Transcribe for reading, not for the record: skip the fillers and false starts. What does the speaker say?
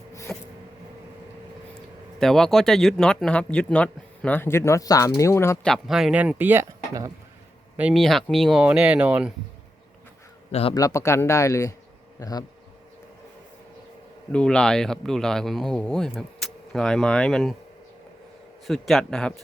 แต่ว่าก็จะยึดน็อตนะครับ ยึดน็อตนะยึดน็อต3 นิ้วนะครับ จับให้แน่นเปี้ยนะครับ ไม่มีหักมีงอแน่นอน นะครับ รับประกันได้เลยนะครับ ดูลายครับ ดูลายผมโอ้โหแบบลายไม้มัน สุดจัดนะครับ